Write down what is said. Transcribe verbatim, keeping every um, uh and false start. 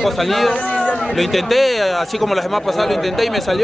Ha salido. Lo intenté, así como las demás pasadas lo intenté y me salió.